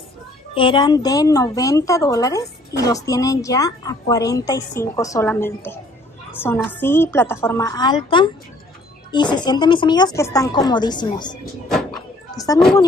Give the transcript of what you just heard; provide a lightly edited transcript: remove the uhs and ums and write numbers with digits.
Eran de $90 y los tienen ya a 45 solamente. Son así, plataforma alta. Y se sienten, mis amigas, que están comodísimos. Están muy bonitos.